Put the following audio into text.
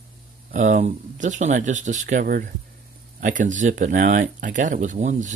This one I just discovered I can zip it now. I got it with one